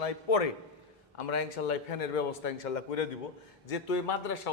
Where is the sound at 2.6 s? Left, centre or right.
Left.